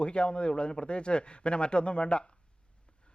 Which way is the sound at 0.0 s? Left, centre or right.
Left.